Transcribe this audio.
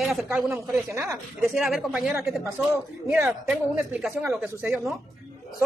Acercado a alguna mujer lesionada y decir, a ver, compañera, ¿qué te pasó? Mira, tengo una explicación a lo que sucedió. No.